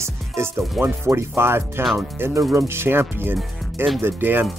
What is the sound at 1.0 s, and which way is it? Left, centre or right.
Speech, right.